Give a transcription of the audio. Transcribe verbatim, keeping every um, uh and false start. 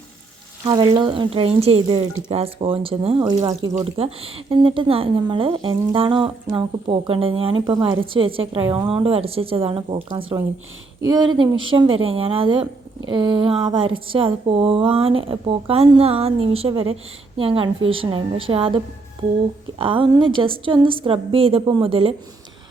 ആ വെള്ളം ഡ്രെയിൻ ചെയ്ത് എടുക്കുക, ആ സ്പോഞ്ചിൽ നിന്ന് ഒഴിവാക്കി കൊടുക്കുക. എന്നിട്ട് നമ്മൾ എന്താണോ നമുക്ക് പോക്കേണ്ടത്, ഞാനിപ്പം വരച്ച് വെച്ച ക്രയോൺ കൊണ്ട് വരച്ച് വെച്ചതാണ് പോക്കാൻ ശ്രമിക്കുന്നത്. ഈ ഒരു നിമിഷം വരെ ഞാനത് ആ വരച്ച് അത് പോവാൻ പോക്കാൻ ആ നിമിഷം വരെ ഞാൻ കൺഫ്യൂഷനായി. പക്ഷേ അത് പോക്കി ആ ഒന്ന് ജസ്റ്റ് ഒന്ന് സ്ക്രബ് ചെയ്തപ്പോൾ മുതൽ.